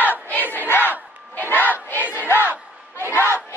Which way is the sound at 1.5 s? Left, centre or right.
Left.